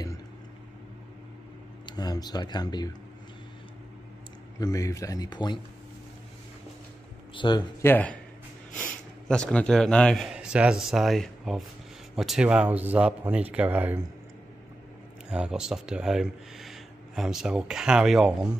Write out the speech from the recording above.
in, so it can be removed at any point. So yeah, that's going to do it now. So as I say, my 2 hours is up. I need to go home. I've got stuff to do at home. So I'll carry on.